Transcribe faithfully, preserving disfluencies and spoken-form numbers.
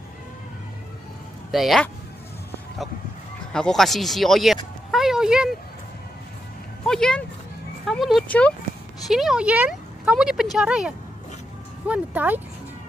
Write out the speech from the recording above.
Udah ya. Aku, aku kasih si Oyen. Hai Oyen. Oyen, kamu lucu. Sini Oyen, kamu di penjara ya? You wanna die?